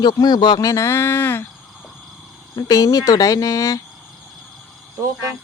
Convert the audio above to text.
ยกมือบอกแน่นะ มันเป็นมีตัวใดแน่ โตกลาง